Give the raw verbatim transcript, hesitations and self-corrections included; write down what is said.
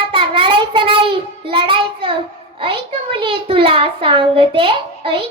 आता रडायचं नाही, लढायचं. ऐक मुली, तुला सांगते, ऐक.